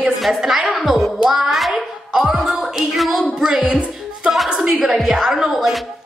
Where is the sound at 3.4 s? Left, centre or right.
Right.